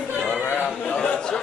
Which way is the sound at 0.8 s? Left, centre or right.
Left.